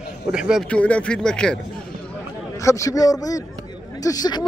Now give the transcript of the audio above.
والحباب توعنا في المكان. 540 تشتك.